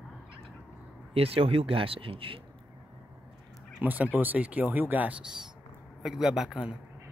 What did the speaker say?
Esse é o Rio Garças, gente. Mostrando pra vocês aqui, ó, o Rio Garças. Olha que lugar bacana.